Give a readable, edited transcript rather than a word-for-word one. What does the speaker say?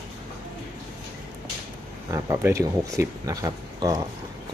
ปรับได้ถึง 60 นะครับ ก็